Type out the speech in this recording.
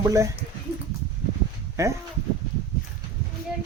പിള്ളേ? ഏ?